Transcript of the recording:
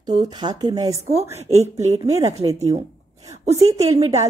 तो उठा के मैं इसको एक प्लेट में रख लेती हूँ। उसी तेल में डाल।